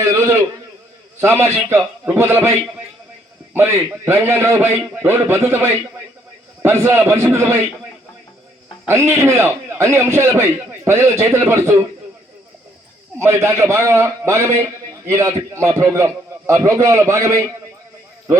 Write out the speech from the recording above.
రోజులు సామాజిక రుగ్మతలపై, మరి రంగంరావుపై, రోడ్డు భద్రతపై, పరిసరాల పరిశుభ్రతపై, అన్నిటి మీద, అన్ని అంశాలపై ప్రజలను చైతన్యపరుస్తూ మరి దాంట్లో భాగమే ఈనాటి మా ప్రోగ్రాం. ఆ ప్రోగ్రాంలో భాగమే.